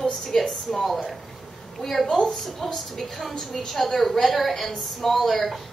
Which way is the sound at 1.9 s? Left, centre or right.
Centre.